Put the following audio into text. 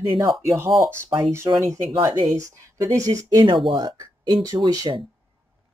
Up your heart space or anything like this, but this is inner work, intuition.